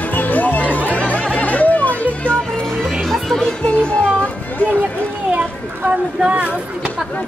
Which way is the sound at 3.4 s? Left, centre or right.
Left.